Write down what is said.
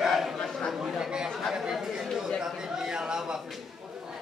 লাভ আছে।